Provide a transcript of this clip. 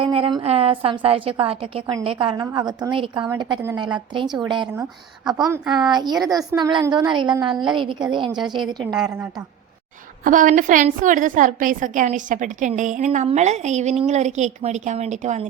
നേരം സംസാരിച്ച് കാറ്റൊക്കെ കൊണ്ട്, കാരണം അകത്തൊന്നും ഇരിക്കാൻ വേണ്ടി പറ്റുന്നുണ്ടായില്ല, അത്രയും ചൂടായിരുന്നു. അപ്പം ഈ ഒരു ദിവസം നമ്മൾ എന്തോന്നറിയില്ല, നല്ല രീതിക്ക് അത് എൻജോയ് ചെയ്തിട്ടുണ്ടായിരുന്നു കേട്ടോ. അപ്പോൾ അവന്റെ ഫ്രണ്ട്സ് കൊടുത്ത സർപ്രൈസൊക്കെ അവന് ഇഷ്ടപ്പെട്ടിട്ടുണ്ട്. ഇനി നമ്മൾ ഈവനിങ്ങിൽ ഒരു കേക്ക് മേടിക്കാൻ വേണ്ടിയിട്ട് വന്നിട്ടുണ്ട്.